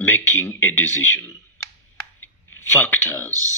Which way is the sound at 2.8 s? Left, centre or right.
Left.